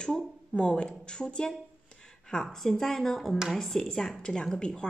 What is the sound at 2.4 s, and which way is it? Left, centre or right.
A woman's voice, centre.